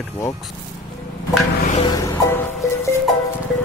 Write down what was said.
It works.